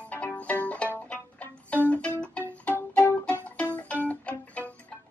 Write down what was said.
(no speech)